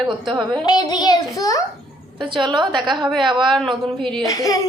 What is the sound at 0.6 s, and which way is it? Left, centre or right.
Speech, centre.